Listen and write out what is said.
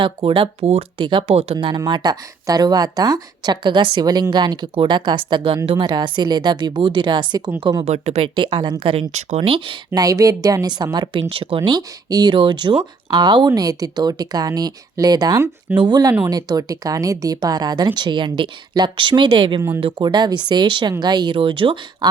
కూడా పూర్తిగా పోతుందన్నమాట. తరువాత చక్కగా శివలింగానికి కూడా కాస్త గంధుమ రాసి లేదా విభూది రాసి కుంకుమ బొట్టు పెట్టి అలంకరించుకొని నైవేద్యాన్ని సమర్పించుకొని ఈరోజు ఆవు నేతితోటి కానీ లేదా నువ్వుల నూనెతోటి కానీ దీపారాధన చేయండి. లక్ష్మీదేవి ముందు కూడా విశేషంగా ఈరోజు.